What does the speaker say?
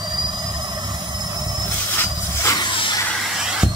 (no speech)